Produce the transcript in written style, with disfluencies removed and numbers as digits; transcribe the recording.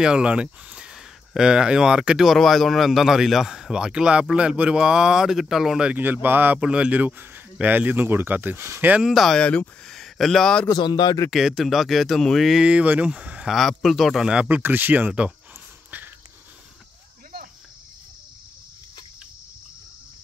ചെയ്യാനുള്ളതാണ്. അതിന് മാർക്കറ്റ് കുറവായതുകൊണ്ടാണ് എന്താണെന്നറിയില്ല. ബാക്കിയുള്ള ആപ്പിളിന് ചിലപ്പോൾ ഒരുപാട് കിട്ടാനുള്ളതുകൊണ്ടായിരിക്കും ചിലപ്പോൾ ആ ആപ്പിളിന് വലിയൊരു വാല്യൂ ഒന്നും കൊടുക്കാത്തത്. എന്തായാലും എല്ലാവർക്കും സ്വന്തമായിട്ടൊരു കേത്തുണ്ട്. ആ കേത്ത് മുഴുവനും ആപ്പിൾ തോട്ടാണ്, ആപ്പിൾ കൃഷിയാണ് കേട്ടോ.